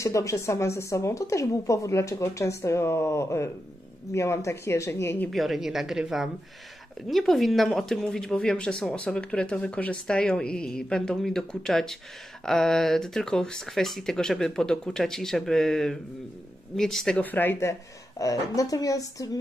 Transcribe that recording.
Się dobrze sama ze sobą. To też był powód, dlaczego często miałam takie, że nie, nie biorę, nie nagrywam. Nie powinnam o tym mówić, bo wiem, że są osoby, które to wykorzystają i będą mi dokuczać tylko z kwestii tego, żeby podokuczać i żeby mieć z tego frajdę. Natomiast